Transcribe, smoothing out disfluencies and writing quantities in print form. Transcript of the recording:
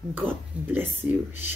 God bless you.